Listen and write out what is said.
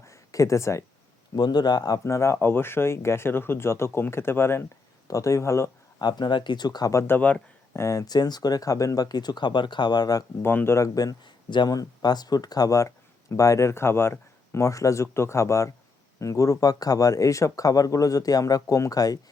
খেতে চায়। বন্ধুরা, আপনারা অবশ্যই গ্যাসের ওষুধ যত কম খেতে পারেন ততই ভালো। আপনারা কিছু খাবার দাবার চেঞ্জ করে খাবেন বা কিছু খাবার খাবার বন্ধ রাখবেন, যেমন ফাস্টফুড খাবার, বাইরের খাবার, মশলাযুক্ত খাবার, গুরুপাক খাবার, এইসব খাবারগুলো যদি আমরা কম খাই।